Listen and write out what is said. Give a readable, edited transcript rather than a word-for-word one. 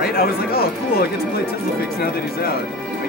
Right? I was like, oh, cool, I get to play Tizzlefix now that he's out. I